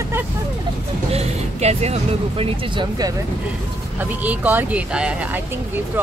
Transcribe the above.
कैसे हम लोग ऊपर नीचे जंप कर रहे हैं। अभी एक और गेट आया है, I think.